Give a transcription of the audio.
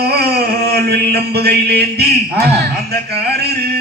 வில்லம்பு கையிலேந்தி அந்த காரிரு.